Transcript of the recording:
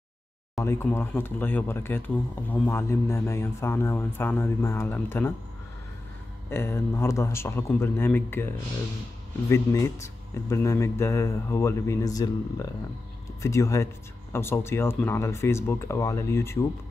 عليكم ورحمة الله وبركاته. اللهم علمنا ما ينفعنا وانفعنا بما علمتنا. النهاردة هشرح لكم برنامج VidMate. البرنامج ده هو اللي بينزل فيديوهات أو صوتيات من على الفيسبوك أو على اليوتيوب.